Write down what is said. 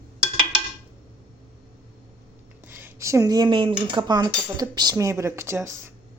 Şimdi yemeğimizin kapağını kapatıp pişmeye bırakacağız.